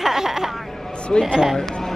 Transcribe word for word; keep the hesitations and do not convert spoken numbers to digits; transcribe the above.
Sweet tart.